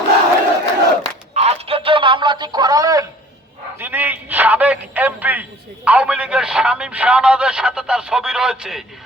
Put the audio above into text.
আজকের যে মামলাটি করালেন, তিনি সাবেক এমপি আওয়ামী লীগের শামীম শাহনাজের সাথে তার ছবি রয়েছে।